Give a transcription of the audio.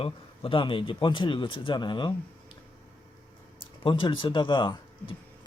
그 다음에 이제 본체를 이거 쓰잖아요. 본체를 쓰다가 이제